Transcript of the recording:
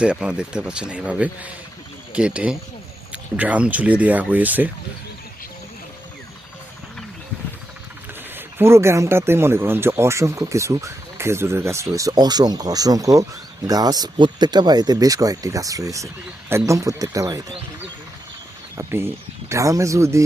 আপনারা দেখতে পাচ্ছেন এইভাবে কেটে ড্রাম ঝুলিয়ে দেওয়া হয়েছে। পুরো গ্রামটাতে মনে করেন যে অসংখ্য কিছু খেজুরের গাছ রয়েছে, অসংখ্য অসংখ্য গাছ। প্রত্যেকটা বাড়িতে বেশ কয়েকটি গাছ রয়েছে, একদম প্রত্যেকটা বাড়িতে। আপনি গ্রামে যদি